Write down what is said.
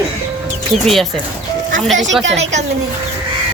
ঠিকই আছে, আপনি ঠিক করছেন। কামে দিই।